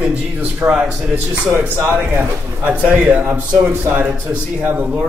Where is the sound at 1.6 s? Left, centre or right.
Right.